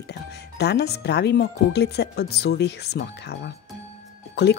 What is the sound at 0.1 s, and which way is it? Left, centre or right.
Speech, left.